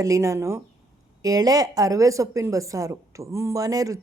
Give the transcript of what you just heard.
ಅಲ್ಲಿ ನಾನು ಎಳೆ ಅರವೆ ಸೊಪ್ಪಿನ ಬಸ್ಸಾರು ತುಂಬಾ ರುಚಿ.